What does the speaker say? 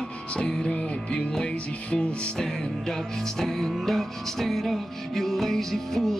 Stand up, you lazy fool, stand up, stand up, stand up, you lazy fool.